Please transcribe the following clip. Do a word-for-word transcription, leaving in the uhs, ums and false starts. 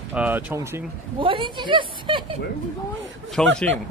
Uh, Chongqing. What did you just say? Where are we going? Chongqing.